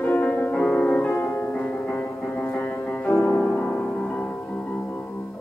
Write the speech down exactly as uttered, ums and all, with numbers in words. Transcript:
(no speech)